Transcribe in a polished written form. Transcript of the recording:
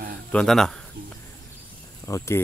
Tuan tanah. Okey.